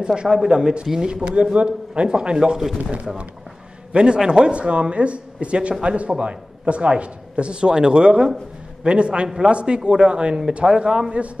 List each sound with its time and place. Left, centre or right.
0.0 s speech: right
1.2 s speech: right; by 3.2 s centre
3.9 s a man's voice: right